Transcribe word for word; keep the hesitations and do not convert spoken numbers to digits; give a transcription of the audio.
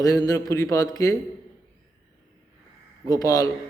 Madhavendra পুরীপাদকে Gopal.